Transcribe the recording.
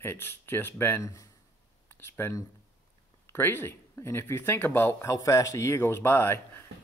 It's been crazy. And if you think about how fast a year goes by,